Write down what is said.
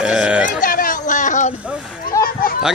Read that out loud. I